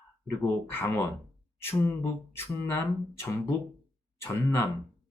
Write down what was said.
그리고 강원, 충북, 충남, 전북, 전남.